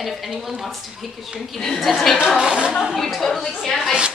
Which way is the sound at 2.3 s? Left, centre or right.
Right.